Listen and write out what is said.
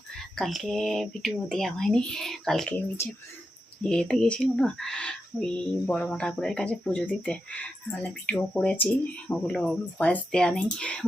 কালকে ভিডিও দেওয়া হয়নি। কালকে ওই যে ইয়েতে গিয়েছিলাম না, ওই বড় মা ঠাকুরের কাছে পুজো দিতে, মানে ভিডিও করেছি, ওগুলো ভয়েস দেওয়া নেই।